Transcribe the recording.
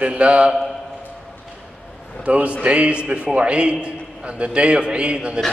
Those days before Eid and the day of Eid and the